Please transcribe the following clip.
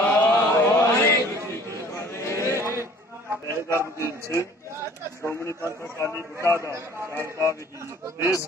جتھے دار بگھیل سنگھ، شرومنی پنتھ اکالی بڈھا دل، چلدا وہیر۔ دیش۔